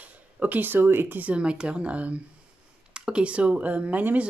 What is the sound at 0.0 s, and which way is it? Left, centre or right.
Speech, right.